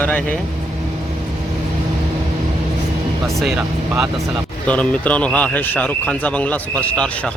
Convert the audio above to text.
आहे बसेरा पाहत असाल. तर मित्रांनो, हा आहे शाहरुख खानचा बंगला, सुपरस्टार.